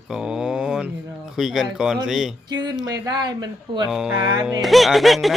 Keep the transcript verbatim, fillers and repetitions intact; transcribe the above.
ก่อน คุยกันก่อนสิ จืนไม่ได้มันปวดขาเนี่ย อ่ะนั่ง